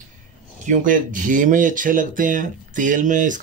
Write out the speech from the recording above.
क्योंकि घी में ही अच्छे लगते हैं, तेल में इसका।